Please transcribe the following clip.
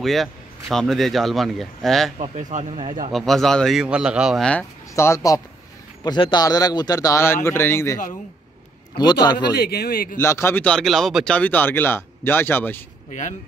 गया सामने दे जाल बन गया है। पापे साथ ने बनाया जाल। पापा साथ अभी ऊपर लगा हुआ है साथ पाप पर से तार देना कबूतर तार, इनको ट्रेनिंग दे। वो तार लेके आए एक लाखा भी तार के लावा, बच्चा भी तार के ला जा, शाबाश। यार।